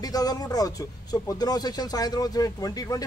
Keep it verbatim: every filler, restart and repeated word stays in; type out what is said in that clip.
Thousand కూడా రావచ్చు. So పొద్దున సెక్షన్, సాయంత్రం ట్వంటీ ట్వంటీ.